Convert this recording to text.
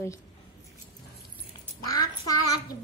Dark.